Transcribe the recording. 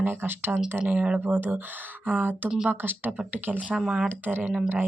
ಕಷ್ಟ ಅಂತಲೇ ಹೇಳ್ಬೋದು. ತುಂಬ ಕಷ್ಟಪಟ್ಟು ಕೆಲಸ ಮಾಡ್ತಾರೆ ನಮ್ಮ.